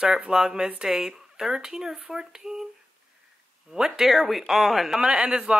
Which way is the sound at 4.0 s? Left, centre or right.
Centre.